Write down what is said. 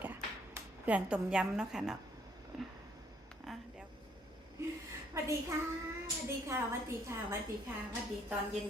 ค่ะเครื่องต้มยำเนาะค่ะเนาะ อ่ะเดี๋ยว สวัสดีค่ะสวัสดีค่ะสวัสดีค่ะสวัสดีค่ะสวัสดีตอนเย็น